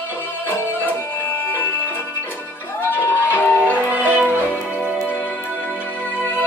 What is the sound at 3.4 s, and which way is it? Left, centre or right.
Music, left.